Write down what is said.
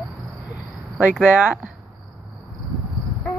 Like that.